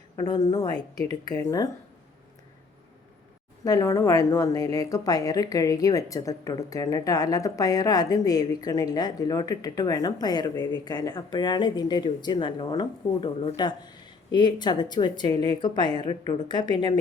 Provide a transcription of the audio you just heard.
അവിടെ ഒന്ന് വഴറ്റിയെടുക്കുകയാണ്. നല്ലോണം വഴന്നു വന്നതിലേക്ക് പയർ കഴുകി വെച്ചത് ഇട്ട് കൊടുക്കുകയാണ് കേട്ടോ. അല്ലാതെ പയർ ആദ്യം വേവിക്കണില്ല, ഇതിലോട്ടിട്ടിട്ട് വേണം പയർ വേവിക്കാൻ. അപ്പോഴാണ് ഇതിന്റെ രുചി നല്ലോണം കൂടുള്ളൂ കേട്ടോ. ഈ ചതച്ച് വെച്ചതിലേക്ക് പയർ ഇട്ട് കൊടുക്കുക. പിന്നെ.